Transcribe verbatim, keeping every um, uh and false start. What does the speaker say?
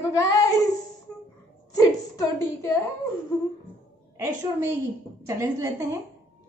Guys, chips तो ठीक है। ऐश और मैं ही चैलेंज लेते हैं।